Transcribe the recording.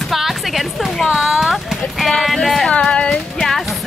Box against the wall. And yes.